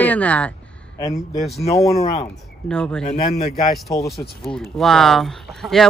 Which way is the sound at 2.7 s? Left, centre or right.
Centre.